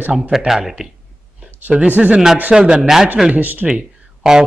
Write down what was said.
Some fatality. So, this is in a nutshell the natural history of